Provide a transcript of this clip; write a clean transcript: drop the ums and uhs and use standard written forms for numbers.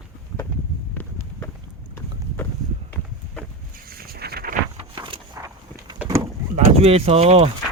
나주에서.